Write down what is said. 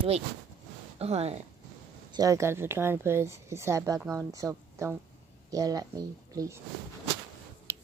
Wait, hold on. Sorry guys, I'm trying to put his hat back on, so don't yell at me, please.